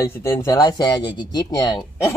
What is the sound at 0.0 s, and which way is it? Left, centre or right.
Speech, centre.